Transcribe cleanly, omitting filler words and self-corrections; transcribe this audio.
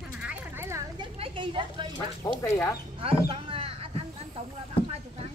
Thằng Hải hồi nãy là nó mấy kỳ đó. 4 kỳ hả? Ừ, còn anh Tùng là bán 30 ngàn.